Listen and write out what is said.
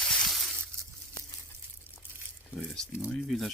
To jest, no i widać.